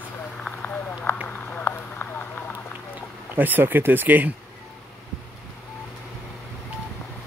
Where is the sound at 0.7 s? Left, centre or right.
Left.